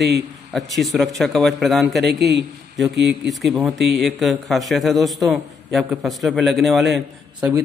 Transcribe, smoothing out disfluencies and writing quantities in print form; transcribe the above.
ही अच्छी सुरक्षा कवच प्रदान करेगी, जो कि इसकी बहुत ही एक खासियत है दोस्तों। ये आपके फसलों पर लगने वाले सभी।